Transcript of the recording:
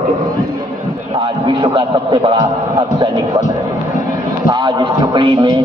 आज विश्व का सबसे बड़ा अर्धसैनिक बल है। आज इस टुकड़ी में।